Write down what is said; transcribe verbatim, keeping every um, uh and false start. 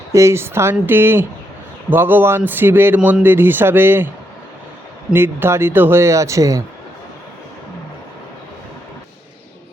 এই স্থানটি ভগবান শিবের মন্দির হিসাবে নির্ধারিত হয়ে আছে।